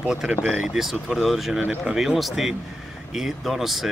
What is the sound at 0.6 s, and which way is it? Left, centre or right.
Speech, centre.